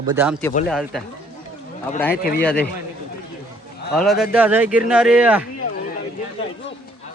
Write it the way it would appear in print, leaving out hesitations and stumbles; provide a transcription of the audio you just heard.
બધા આમથી ભલે હાલતા, આપણે અહીંથી વ્યા જઈ. હાલો દાદા, જય ગિરનારી.